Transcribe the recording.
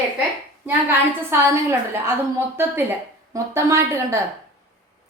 ഒക്കെ ഞാൻ കാണിച്ച സാധനങ്ങളുണ്ടല്ലോ, അത് മൊത്തമായിട്ട് കണ്ടോ.